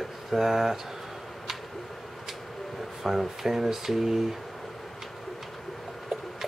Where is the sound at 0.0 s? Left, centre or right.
Centre.